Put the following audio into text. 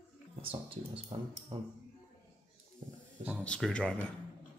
That's not too much fun. Well, screwdriver.